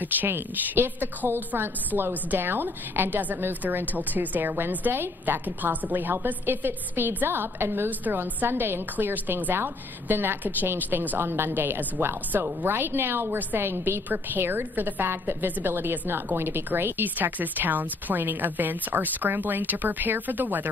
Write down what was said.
Could change. If the cold front slows down and doesn't move through until Tuesday or Wednesday, that could possibly help us. If it speeds up and moves through on Sunday and clears things out, then that could change things on Monday as well. So right now we're saying be prepared for the fact that visibility is not going to be great. East Texas towns planning events are scrambling to prepare for the weather.